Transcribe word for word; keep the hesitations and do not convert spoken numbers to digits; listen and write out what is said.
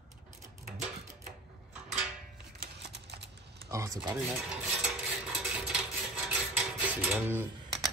Oh, it's a battery, mate. See, and.